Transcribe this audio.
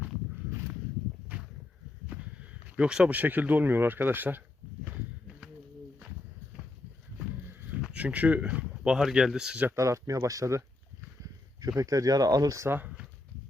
Yoksa bu şekilde olmuyor arkadaşlar. Çünkü bahar geldi, sıcaklar artmaya başladı. Köpekler yara alırsa.